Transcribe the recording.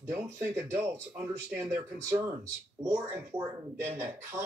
Don't think adults understand their concerns. More important than the